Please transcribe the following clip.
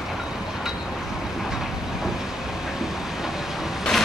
(no speech)